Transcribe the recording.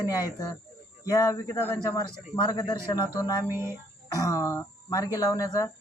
आहेत. या विकीदादांच्या मार्गदर्शनातून आम्ही मार्गी लावण्याचा.